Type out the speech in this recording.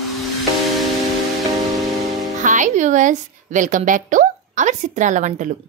Hi viewers, welcome back to our Chitrala Vantalu.